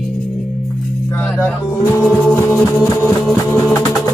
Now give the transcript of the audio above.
Kadako.